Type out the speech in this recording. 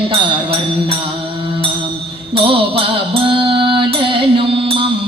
കാർവർണ്ണ ഗോപബാലനും.